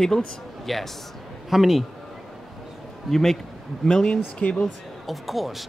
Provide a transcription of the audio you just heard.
Cables? Yes. How many? You make millions cables? Of course.